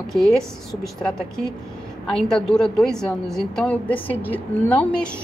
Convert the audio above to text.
Que esse substrato aqui ainda dura 2 anos, então eu decidi não mexer.